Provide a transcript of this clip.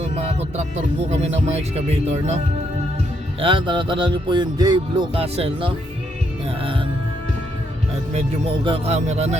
Mga contractor po kami ng mga excavator, no? Yan, tanaw-tanaw nyo po yung J Blue Castle, no? Yan. At medyo mauga ang camera na.